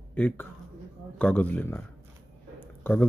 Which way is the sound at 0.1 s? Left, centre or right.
Centre.